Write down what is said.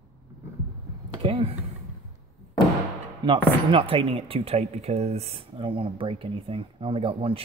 Okay. I'm not tightening it too tight because I don't want to break anything. I only got one